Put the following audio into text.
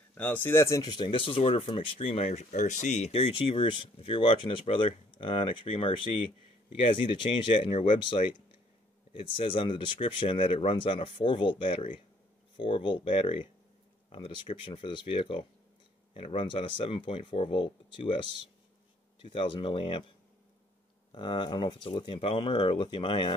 Now, see, that's interesting. This was ordered from Extreme RC. Gary Cheevers, if you're watching this, brother, on Extreme RC, you guys need to change that in your website. It says on the description that it runs on a 4-volt battery. 4-volt battery on the description for this vehicle. And it runs on a 7.4 volt 2S, 2000 milliamp. I don't know if it's a lithium polymer or a lithium ion.